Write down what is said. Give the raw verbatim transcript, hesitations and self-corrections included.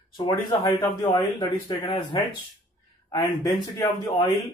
So what is the height of the oil? That is taken as h, and density of the oil.